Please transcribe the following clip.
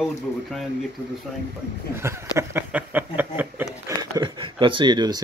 But we're trying to get to the same thing. Let's see you do the